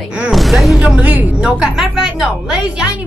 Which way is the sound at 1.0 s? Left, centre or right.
Right.